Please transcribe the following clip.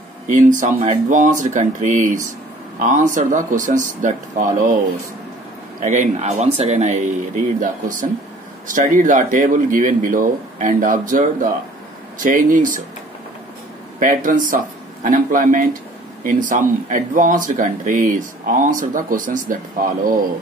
In some advanced countries. Answer the questions that follows. Once again I read the question. Study the table given below and observe the changing patterns of unemployment in some advanced countries. Answer the questions that follow.